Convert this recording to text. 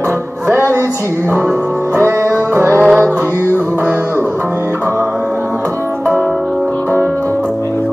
That it's you and that you will be mine.